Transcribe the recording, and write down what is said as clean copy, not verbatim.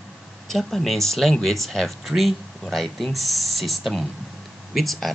Japanese language have three writing systems, which are.